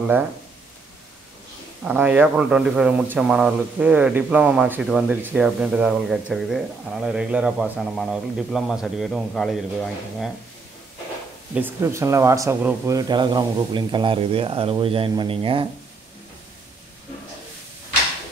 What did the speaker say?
இல்லை. ஆனால் ஏப்ரல் 25 முடித்த மாணவர்களுக்கு diploma mark sheet வந்துடுச்சு அப்படின்ற தகவல் கிடச்சிருக்குது. அதனால் ரெகுலராக பாஸ் ஆன மாணவர்கள் டிப்ளமா சர்டிஃபிகேட்டும் உங்கள் காலேஜில் போய் வாங்கிக்கோங்க. டிஸ்கிரிப்ஷனில் WhatsApp group, Telegram group லிங்க்கெல்லாம் இருக்குது, அதில் போய் ஜாயின் பண்ணிங்க.